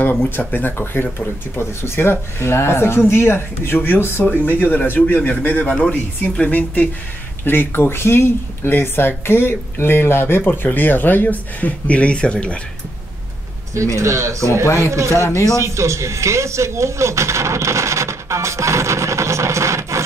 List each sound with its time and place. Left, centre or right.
0.4 s speech: left
13.9 s speech: right